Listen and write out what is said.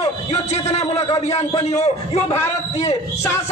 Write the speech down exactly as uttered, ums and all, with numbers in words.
यो चेतनामूलक अभियान पनि हो। यो भारतीय शासन।